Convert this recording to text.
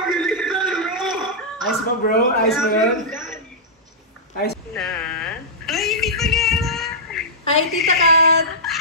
Ayos ba, bro? Ayos ba yun? Ayos. Na? Ay, hindi pa nga. Hi, Tita Kat!